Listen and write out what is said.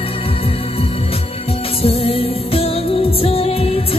春风吹。